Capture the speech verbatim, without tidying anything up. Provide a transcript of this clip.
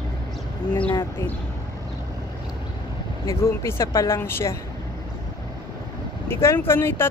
Tingnan natin. Nag-uumpisa pa lang siya. Hindi ko alam kung ano.